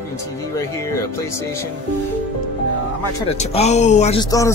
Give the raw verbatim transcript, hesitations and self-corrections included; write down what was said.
T V right here, a PlayStation. You know, I might try to. Oh, I just thought of